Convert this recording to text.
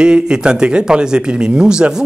Et est intégré par les épidémies. Nous avons